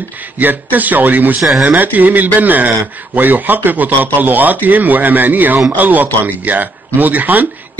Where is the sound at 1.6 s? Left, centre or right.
Right.